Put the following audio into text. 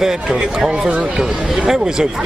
Or covert, or it was a